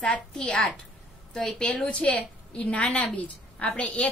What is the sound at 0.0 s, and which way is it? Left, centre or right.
A child's voice, centre.